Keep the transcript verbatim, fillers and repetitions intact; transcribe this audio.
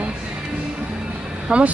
How much?